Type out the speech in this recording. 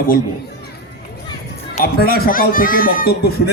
বলবো। আপনারা সকাল থেকে বক্তব্য শুনে।